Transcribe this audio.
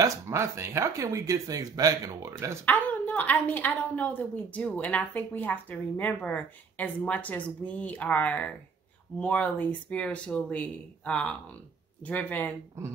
That's my thing. How can we get things back in order? I don't know. I mean, I don't know that we do. And I think we have to remember, as much as we are morally, spiritually driven.